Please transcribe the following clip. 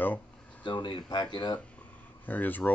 Still need to pack it up. Here he is.